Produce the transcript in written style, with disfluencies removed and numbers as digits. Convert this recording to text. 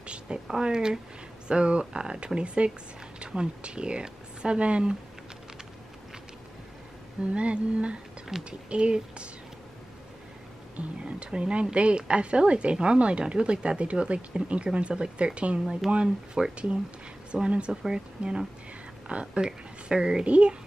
They are. So 26, 27, and then 28 and 29. I feel like they normally don't do it like that. They do it like in increments of like 13, like 1, 14, so on and so forth, you know. Okay, 30.